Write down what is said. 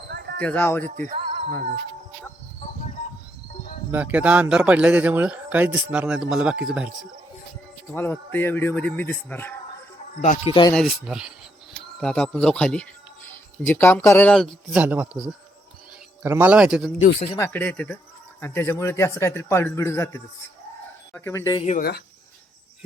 त्याचा आवाज येतोय मागं. बाकी आता अंधार पडलाय, त्याच्यामुळं काहीच दिसणार नाही तुम्हाला बाकीचं बाहेरचं. तुम्हाला फक्त या व्हिडिओमध्ये मी दिसणार, बाकी काय नाही दिसणार. तर आता आपण जाऊ खाली. जे काम करायला आलो ते झालं महत्त्वाचं, कारण मला माहिती होतं दिवसाचे माकडे येतात आणि त्याच्यामुळे ते असं काहीतरी पाडून बिडून जातातच. बाकी म्हणजे हे बघा.